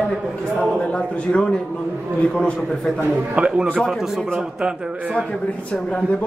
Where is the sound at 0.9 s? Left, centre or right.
Centre.